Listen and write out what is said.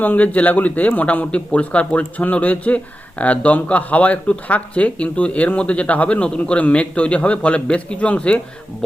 পশ্চিমবঙ্গের জেলাগুলিতে মোটামুটি পরিষ্কার পরিচ্ছন্ন রয়েছে, দমকা হাওয়া একটু থাকছে, কিন্তু এর মধ্যে যেটা হবে নতুন করে মেঘ তৈরি হবে, ফলে বেশ কিছু অংশে।